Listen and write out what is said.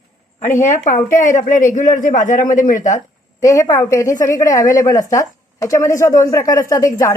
आणि ह्या पावटे आहेत आपले रेग्युलर जे बाजारामध्ये मिळतात ते हे पावटे आहेत, हे सगळीकडे अवेलेबल असतात. ह्याच्यामध्ये सुद्धा दोन प्रकार असतात, एक जाड.